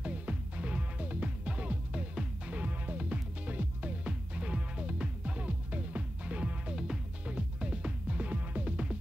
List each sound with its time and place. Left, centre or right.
0.0 s music: right
6.7 s music: centre